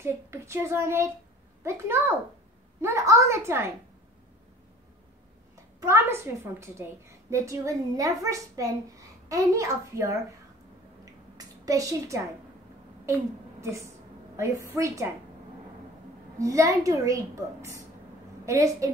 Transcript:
Click pictures on it. But no, not all the time. Promise me from today that you will never spend any of your special time in this or your free time. Learn to read books. It is